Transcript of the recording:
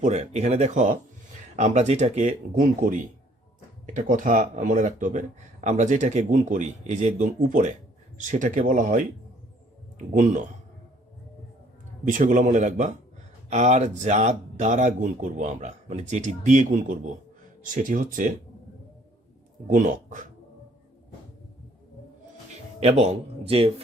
উপরে এখানে দেখো, আমরা যেটাকে গুণ করি, একটা কথা মনে রাখতে হবে, আমরা যেটাকে গুণ করি এই যে একদম উপরে, সেটাকে বলা হয় গুণ্য। বিষয়গুলো মনে রাখবা। আর যা দ্বারা গুণ করব আমরা, মানে যেটি দিয়ে গুণ করব সেটি হচ্ছে গুণক, এবং যে